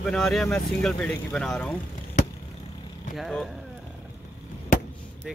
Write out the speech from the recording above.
बना रहे हैं, मैं सिंगल पेड़े की बना रहा हूँ। तो।